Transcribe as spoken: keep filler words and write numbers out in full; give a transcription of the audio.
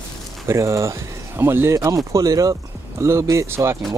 But uh, I'm gonna I'm gonna pull it up a little bit so I can walk.